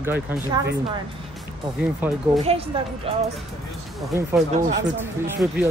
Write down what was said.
Geil, kann ich empfehlen. Klares Nein. Auf jeden Fall go. Location sah gut aus. Auf jeden Fall go. Ich würd wieder.